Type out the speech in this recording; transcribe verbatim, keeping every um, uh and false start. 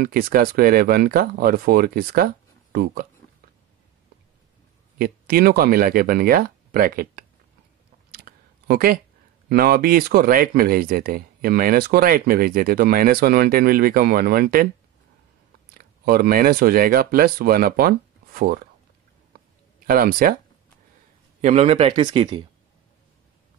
किसका स्क्वायर है? वन का, और फोर किसका? टू का। ये तीनों का मिला के बन गया bracket. Okay, now अभी इसको राइट में भेज देते हैं, ये माइनस को राइट में भेज देते हैं, तो minus one one ten will become one one ten और माइनस हो जाएगा plus one upon four. आराम से, ये हम लोग ने प्रैक्टिस की थी।